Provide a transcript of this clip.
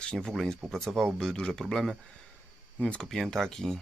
W ogóle nie współpracowało, były duże problemy, więc kupiłem taki.